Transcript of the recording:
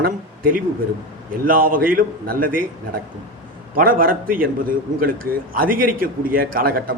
மனம் தெளிவு பெறும். எல்லா வகையிலும் நல்லதே நடக்கும். பண வரத்து என்பது உங்களுக்கு அதிகரிக்கக்கூடிய காலகட்டம்.